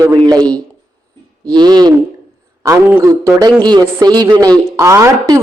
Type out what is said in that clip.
முடியவில்லை. ஏன் அங்கு தொடங்கிய செய்வினை ஆட்டு.